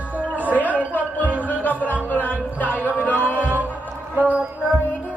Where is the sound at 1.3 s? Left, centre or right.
Right.